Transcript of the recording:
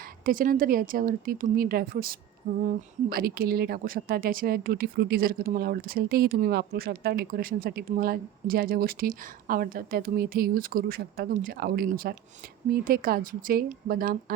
त्याच्यानंतर याच्यावरती तुम्ही ड्रायफ्रूट्स बारीक केलेले टाकू शकता. त्याशिवाय टुटी फ्रुटी जर का तुम्हाला आवडत असेल तेही तुम्ही वापरू शकता. डेकोरेशनसाठी तुम्हाला ज्या ज्या गोष्टी आवडतात त्या तुम्ही इथे यूज करू शकता तुमच्या आवडीनुसार. मी इथे काजूचे, बदाम.